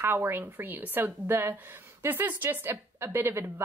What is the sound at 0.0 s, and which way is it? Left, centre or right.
A woman's voice, right.